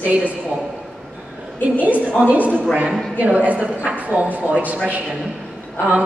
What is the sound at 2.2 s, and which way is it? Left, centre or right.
A woman's voice, right.